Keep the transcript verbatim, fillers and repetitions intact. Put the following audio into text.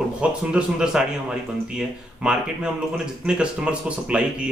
और बहुत सुंदर सुंदर साड़ियां हमारी बनती है। मार्केट में हम लोगों ने जितने कस्टमर्स को सप्लाई की।